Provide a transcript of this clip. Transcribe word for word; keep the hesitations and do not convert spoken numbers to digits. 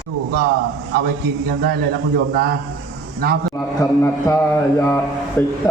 อยู่ก็เอาไปกินกันได้เลยนะคุณโยมนะ น้ำ ลักขณทายาติ